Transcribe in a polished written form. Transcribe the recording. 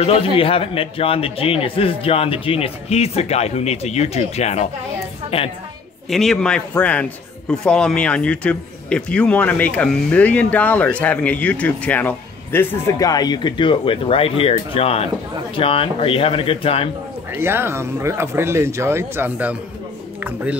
For those of you who haven't met John the Genius, this is John the Genius. He's the guy who needs a YouTube channel. And any of my friends who follow me on YouTube, if you want to make $1 million having a YouTube channel, this is the guy you could do it with right here, John. John, are you having a good time? Yeah, I've really enjoyed, and I'm really